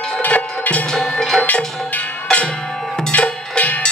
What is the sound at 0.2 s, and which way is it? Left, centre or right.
Music, left.